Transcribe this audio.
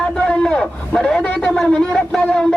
ఆధ్వర్యంలో మరి ఏదైతే మన మినీరత్నగా ఉండే.